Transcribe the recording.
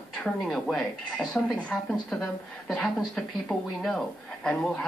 Turning away as something happens to them that happens to people we know and will happen.